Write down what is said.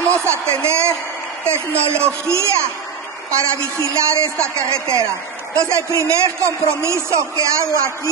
Vamos a tener tecnología para vigilar esta carretera. Entonces, el primer compromiso que hago aquí.